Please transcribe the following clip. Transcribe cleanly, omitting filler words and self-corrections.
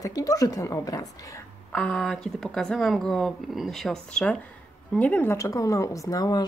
Taki duży ten obraz. A kiedy pokazałam go siostrze, nie wiem dlaczego ona uznała,